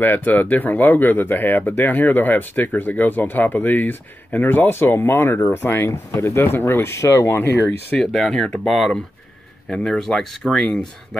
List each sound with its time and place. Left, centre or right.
0.0 s speech: left
8.0 s speech: centre